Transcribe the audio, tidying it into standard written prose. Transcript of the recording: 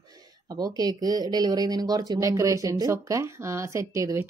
അപ്പോൾ cake delivery ചെയ്യുന്നതിന് കുറച്ച് ഡെക്കറേഷൻസ് ഒക്കെ സെറ്റ് ചെയ്ത് വെച്ചു.